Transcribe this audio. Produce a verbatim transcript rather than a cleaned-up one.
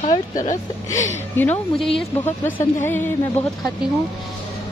हर तरह से। You know मुझे ये बहुत पसंद है, मैं बहुत खाती हूँ।